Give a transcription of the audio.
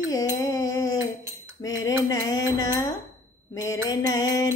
मेरे नैना, मेरे नैना।